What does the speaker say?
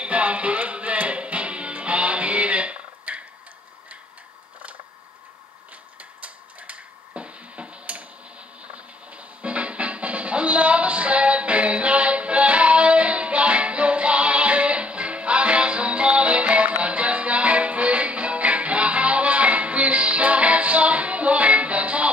My birthday, I get it. Another Saturday night that I ain't got nobody. I got some money 'cause I just got paid. Now how I wish I had someone to talk.